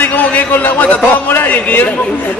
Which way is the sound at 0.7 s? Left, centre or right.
Left.